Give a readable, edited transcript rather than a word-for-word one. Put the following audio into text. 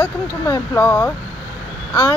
Welcome to my blog.